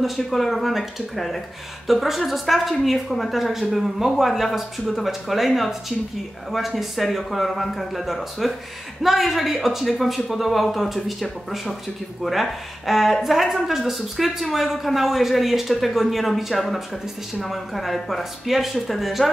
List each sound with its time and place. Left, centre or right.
0.0 s speech: centre